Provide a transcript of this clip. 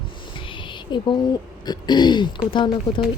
এবং কোথাও না কোথাও।